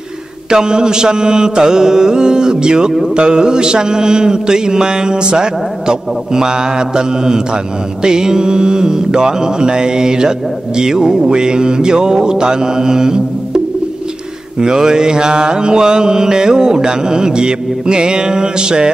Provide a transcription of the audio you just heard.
Trong sanh tử vượt tử sanh, tuy mang xác tục mà tinh thần tiên. Đoạn này rất diệu quyền vô tận, người hạ quân nếu đặng dịp nghe sẽ.